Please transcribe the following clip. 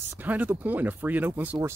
It's kind of the point of free and open source.